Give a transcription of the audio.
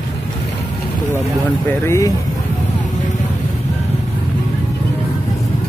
Pelabuhan feri.